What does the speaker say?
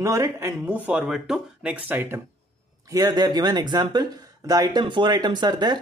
Ignore it and move forward to next item. Here they have given example. The item, 4 items are there.